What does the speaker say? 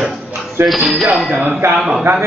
所以等一下我们讲的伽马，刚刚。